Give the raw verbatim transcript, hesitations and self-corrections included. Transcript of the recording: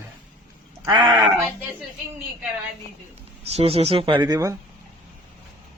Shooting નહીં કરવા દીધું. શું શું શું, ફરીથી બોલ.